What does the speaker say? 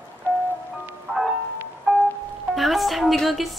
Now it's time to go get